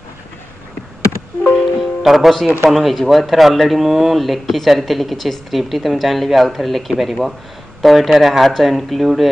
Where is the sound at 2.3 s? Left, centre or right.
Centre.